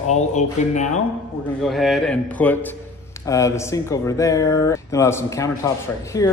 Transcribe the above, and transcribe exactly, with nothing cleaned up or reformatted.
All open now. We're gonna go ahead and put uh, the sink over there. Then we'll have some countertops right here.